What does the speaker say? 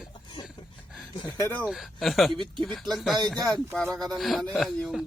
Ano, kibit-kibit lang tayo dyan. Para ka ng ano yan, yung